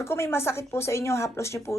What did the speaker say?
Kung may masakit po sa inyo, haplos nyo po.